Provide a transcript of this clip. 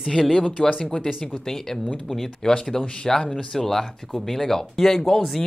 Esse relevo que o A55 tem é muito bonito, eu acho que dá um charme no celular, ficou bem legal. E é igualzinho.